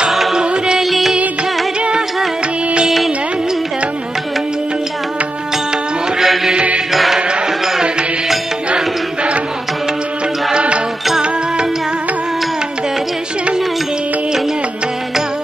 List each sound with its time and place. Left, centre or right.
0.3 s music: right
0.8 s music: centre
6.2 s music: centre